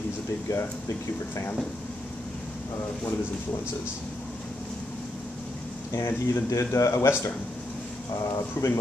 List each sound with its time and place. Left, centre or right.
0.5 s speech: left
5.9 s speech: left
6.5 s speech: left
8.1 s speech: left